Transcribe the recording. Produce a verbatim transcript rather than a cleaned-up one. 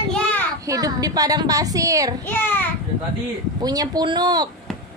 Ya. Hidup di padang pasir. Ya. Ya tadi. Punya punuk.